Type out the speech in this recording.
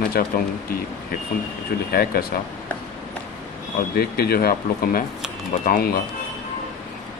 चाहता हूँ कि हेडफोन एक्चुअली है कैसा, और देख के जो है आप लोग को मैं बताऊंगा।